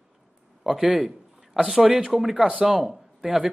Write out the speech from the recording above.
Ok. Assessoria de comunicação tem a ver